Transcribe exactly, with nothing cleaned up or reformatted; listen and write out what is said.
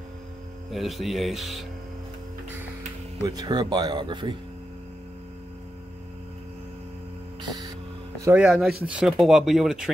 There's the Ace with her biography. So yeah, nice and simple. I'll be able to